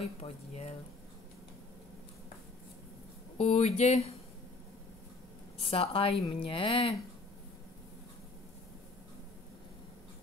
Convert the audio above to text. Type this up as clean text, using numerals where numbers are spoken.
Podiel. Ujde sa aj mne?